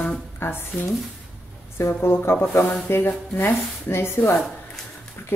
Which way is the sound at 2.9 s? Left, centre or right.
Left.